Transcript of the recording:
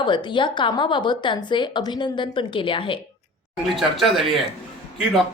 या कामाबाबत त्यांचे अभिनंदन पण केले आहे. चांगली चर्चा झाली आहे की डॉक्टर.